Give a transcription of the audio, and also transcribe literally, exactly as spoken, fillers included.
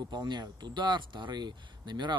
Выполняют удар, вторые номера.